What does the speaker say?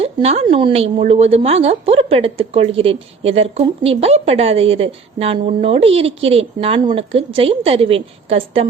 நான் உன்னை முழுவதுமாக பொறுப்பெடுத்துக் கொள்கிறேன். எதற்கும் நீ பயப்படாத இரு. நான் உன்னோடு இருக்கிறேன். நான் உனக்கு ஜெயம் தருவேன். கஷ்டம்.